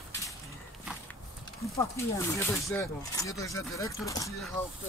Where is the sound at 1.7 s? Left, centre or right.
Centre.